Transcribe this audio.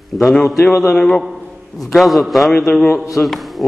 Да не отива да не го вгазат там и да го се.